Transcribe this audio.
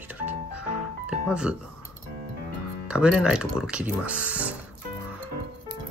で、まず食べれないところ切ります。